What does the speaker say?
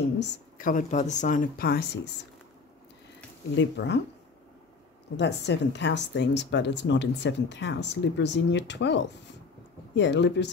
Themes covered by the sign of Pisces. Libra. Well, that's seventh house themes, but it's not in seventh house. Libra's in your 12th. Yeah, Libra's.